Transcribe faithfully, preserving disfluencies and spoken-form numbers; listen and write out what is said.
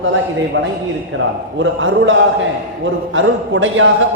இதை வழங்கி இருக்கிறான். ஒரு அருளாக, ஒரு அருள் கொடையாக.